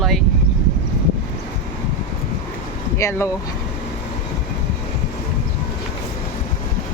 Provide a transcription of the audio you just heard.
Yellow.